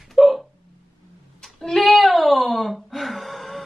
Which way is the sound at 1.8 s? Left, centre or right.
Centre.